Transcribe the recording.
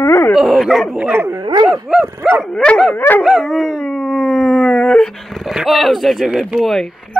Oh, good boy. Oh, such a good boy.